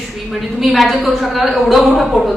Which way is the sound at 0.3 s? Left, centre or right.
Centre.